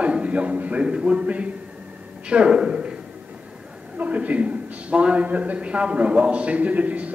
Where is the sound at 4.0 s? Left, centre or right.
Right.